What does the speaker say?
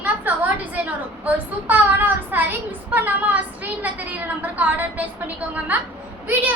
Flower design வரும். ஒரு சூப்பரான ஒரு saree. Miss பண்ணாம ஸ்க்ரீனில் தெரியிற நம்பருக்கு ஆர்டர் பிளேஸ் பண்ணிக்கோங்க மேம். வீடியோ.